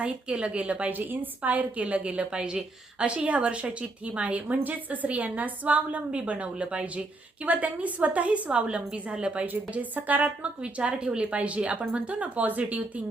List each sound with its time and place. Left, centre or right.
0.0 s a woman's voice: right
3.2 s a woman's voice: right
7.4 s a woman's voice: right
9.5 s a woman's voice: right